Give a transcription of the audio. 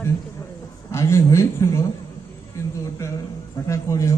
আগে হয়েছিল, কিন্তু ওটা ফাটা করে।